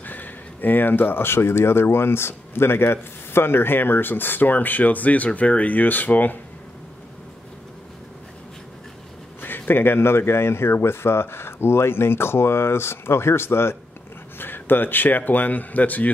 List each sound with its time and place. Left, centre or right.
0.0 s speech: left
9.4 s speech: left
14.4 s a man's voice: left